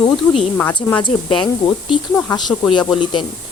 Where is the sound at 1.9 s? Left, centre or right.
Centre.